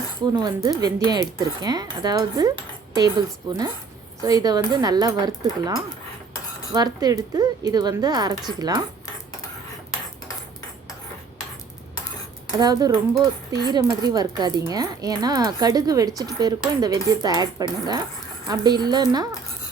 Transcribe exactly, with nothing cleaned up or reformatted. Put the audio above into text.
Spoon வந்து வெந்தயம் எடுத்திருக்கேன், அதாவது table spoon. So இதை வந்து நல்லா வறுத்துக்கலாம். வறுத்து எடுத்து இது வந்து அரைச்சிக்கலாம். அதாவது ரொம்ப தீர மாதிரி வறுக்காதீங்க, ஏன்னா கடுகு வெடிச்சிட்டு போயிருக்கும். இந்த வெந்தயத்தை ஆட் பண்ணுங்கள். அப்படி இல்லைன்னா.